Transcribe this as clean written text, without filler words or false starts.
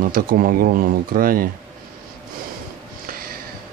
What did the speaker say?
На таком огромном экране.